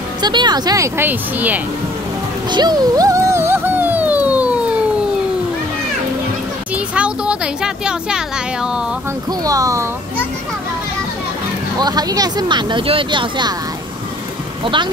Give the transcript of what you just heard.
这边好像也可以吸耶，咻呜呼！吸超多，等一下掉下来哦，很酷哦。我应该是满了就会掉下来，我帮。